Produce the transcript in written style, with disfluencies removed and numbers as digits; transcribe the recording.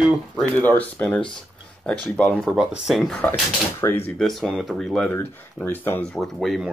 Two rated R spinners. I actually bought them for about the same price. It's crazy. This one with the re-leathered and restone is worth way more.